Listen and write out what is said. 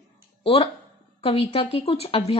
और कविता के कुछ अभ्यास।